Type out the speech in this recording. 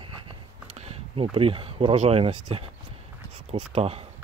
Ну, при урожайности с куста.